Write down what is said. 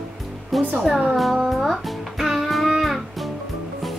ผู้โส ส อา